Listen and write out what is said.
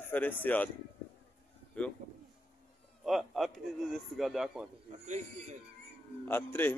Diferenciado. Viu? Ó, a pedida desse gado é a quanto? A 3.200. A 3.